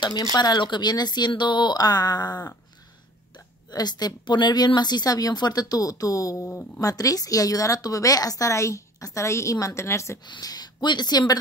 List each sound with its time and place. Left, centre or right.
0.0 s a woman's voice: left
10.4 s speech: left